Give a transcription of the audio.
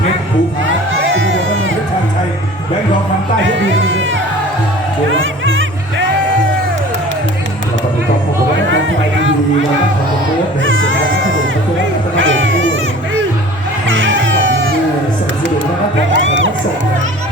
เพชรภูผาคุณผู้ชมเพชรชาญชัยแบงค์ทองคำใต้เพชรบุรี ดูครับ เราตอนนี้ก็ขอบคุณนะของไทยทีวีวันของโค้ชเสียงรัฐเดชพัฒนาพัฒนาเดชด้วย ผู้สนับสนุนนะครับของการถ่ายทอดสด